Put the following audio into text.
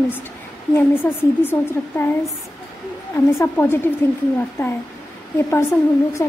ये हमेशा सीधी सोच रखता है, हमेशा पॉजिटिव थिंकिंग रखता है। A person who looks.